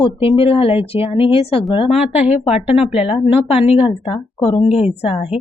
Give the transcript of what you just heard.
कोथिंबीर घालायची आणि हे सगळं मग आता हे वाटण आपल्याला न पाणी घालता करून घ्यायचं आहे.